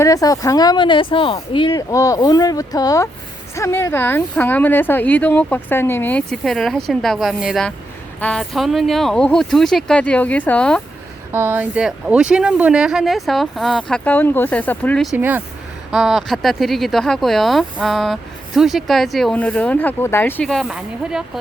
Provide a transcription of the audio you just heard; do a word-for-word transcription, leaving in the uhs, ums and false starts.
그래서 광화문에서 일, 어, 오늘부터 삼 일간 광화문에서 이동욱 박사님이 집회를 하신다고 합니다. 아, 저는요, 오후 두 시까지 여기서 어, 이제 오시는 분에 한해서 어, 가까운 곳에서 부르시면 어, 갖다 드리기도 하고요. 어, 두 시까지 오늘은 하고 날씨가 많이 흐렸거든요.